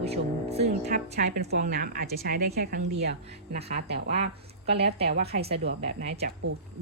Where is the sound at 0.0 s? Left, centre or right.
Centre.